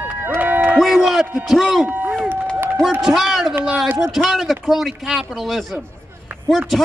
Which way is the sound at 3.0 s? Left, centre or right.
Centre.